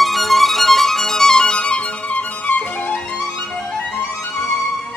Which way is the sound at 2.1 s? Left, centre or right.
Left.